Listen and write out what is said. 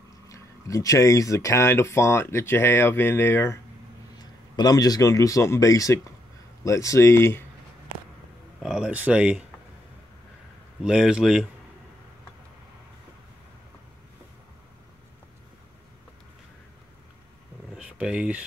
You can change the kind of font that you have in there. But I'm just going to do something basic. Let's see. Let's say Leslie space.